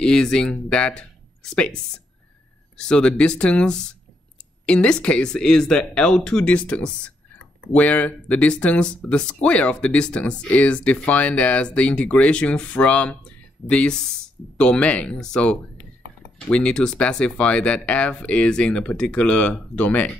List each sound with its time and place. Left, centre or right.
0.0 s speech: centre
2.8 s speech: centre